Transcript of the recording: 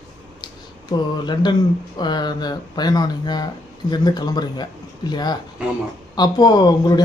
இப்போது லண்டன் அந்த பயணம் நீங்கள் இங்கேருந்து கிளம்புறீங்க இல்லையா? ஆமாம். அப்போது உங்களுடைய